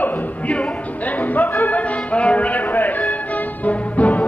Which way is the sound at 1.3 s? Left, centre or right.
Left.